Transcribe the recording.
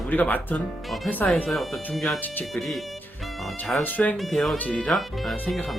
우리가 맡은 회사에서의 어떤 중요한 직책들이 잘 수행되어지리라 생각합니다.